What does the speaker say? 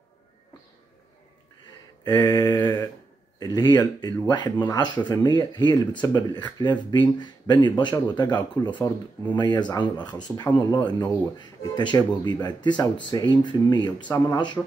اللي هي 1 من 10% هي اللي بتسبب الاختلاف بين بني البشر وتجعل كل فرد مميز عن الآخر. سبحان الله إن هو التشابه بيبقى 99% و9 من 10.